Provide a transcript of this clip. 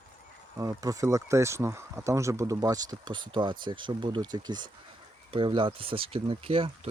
профілактично, а там вже буду бачити по ситуації. Якщо будуть якісь появлятися шкідники, то